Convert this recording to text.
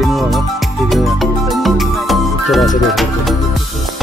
नहीं होगा, ठीक है, चलो ऐसे देख लेते हैं।